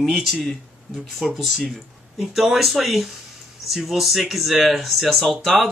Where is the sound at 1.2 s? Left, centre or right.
Centre.